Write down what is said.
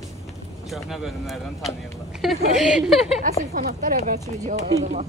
Köhnə bölümlərdən tanıyırlar. Əsl fanatlar əvvəlki videolarda bax.